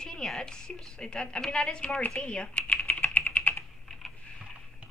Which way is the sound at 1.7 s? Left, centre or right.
Left.